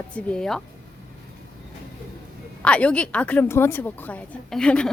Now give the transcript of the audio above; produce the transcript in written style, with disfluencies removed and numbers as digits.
맛집이에요? 아, 여기, 아, 그럼 도너츠 먹고 가야지.